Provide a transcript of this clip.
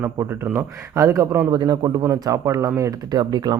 போட்டுட்டு இருந்தோம். அதுக்கப்புறம் வந்து பார்த்திங்கன்னா கொண்டு போன சாப்பாடு எல்லாமே எடுத்துகிட்டு அப்படியே கிளம்ப.